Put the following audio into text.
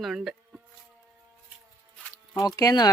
ഉണ്ട്. ഓക്കേന്ന്.